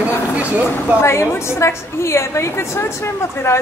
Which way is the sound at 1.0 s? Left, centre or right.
Left.